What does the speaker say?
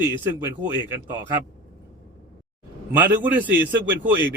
4 ซึ่งเป็นคู่เอกกันต่อครับ มาถึงคู่ที่ 4 ซึ่งเป็นคู่เอก